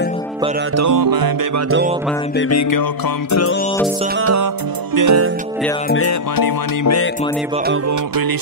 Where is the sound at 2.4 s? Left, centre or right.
Left.